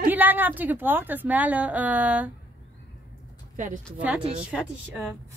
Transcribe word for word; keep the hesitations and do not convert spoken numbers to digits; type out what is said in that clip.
Wie lange habt ihr gebraucht, dass Merle äh, Fertig geworden ist. fertig, fertig, äh,